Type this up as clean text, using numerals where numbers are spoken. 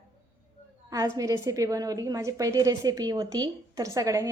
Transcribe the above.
आज मी रेसिपी बनवली, माझी पहिली रेसिपी होती, तर सगळ्यांनी.